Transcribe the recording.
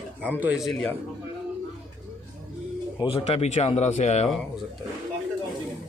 हम तो ऐसे लिया। हो सकता है पीछे आंध्रा से आया हो। हो सकता है।